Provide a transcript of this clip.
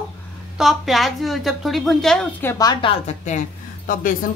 तो आप प्याज जब थोड़ी भुन जाए उसके बाद डाल सकते हैं। तो अब बेसन।